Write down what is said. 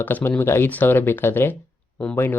ಅಕಸ್ಮಾತ್ ನಿಮಗೆ 5,000 ಬೇಕಾದರೆ 900.